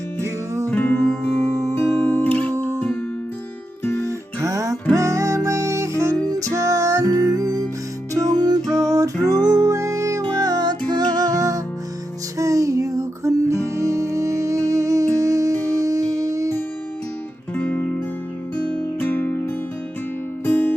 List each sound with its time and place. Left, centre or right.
0.2 s music: right
0.7 s music: left
3.8 s music: left
4.4 s music: right
6.2 s music: right
8.7 s music: right
17.6 s music: centre
18.9 s music: left